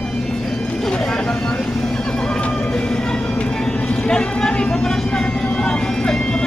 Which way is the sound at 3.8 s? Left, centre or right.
Centre.